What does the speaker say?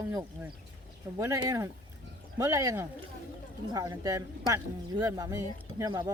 ต้องยกเลยผมเบิดแล้วเองเหรอ เบิดแล้วเองเหรอ กินข้าวตั้งแต่ปั่นอยู่เฮือนบ่มีเฮือนบ่